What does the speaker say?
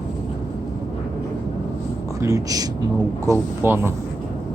Ключ Наукалпана.